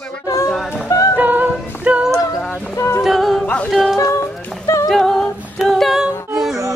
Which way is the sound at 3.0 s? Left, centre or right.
Centre.